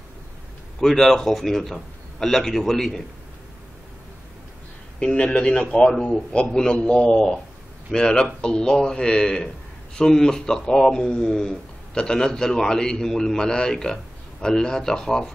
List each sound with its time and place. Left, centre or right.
0.7 s a man's voice: centre
4.9 s speech: centre